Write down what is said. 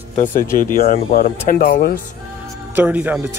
Does say JDR on the bottom. $10. 30 down to